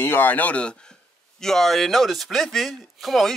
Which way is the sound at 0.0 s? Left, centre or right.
Left.